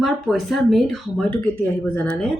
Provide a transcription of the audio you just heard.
তোমাৰ পইচাৰ মেইন সময়টো কেতিয়া আহিব জানানে?